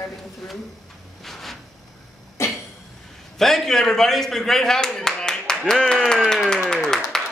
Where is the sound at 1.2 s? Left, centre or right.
Centre.